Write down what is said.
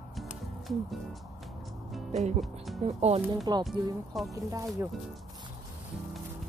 แต่ยังอ่อนยังกรอบอยู่ยังพอกินได้อยู่